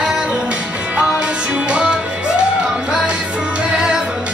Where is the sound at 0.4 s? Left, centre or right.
Right.